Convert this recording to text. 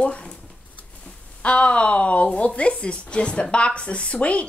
Oh, well, this is just a box of sweet.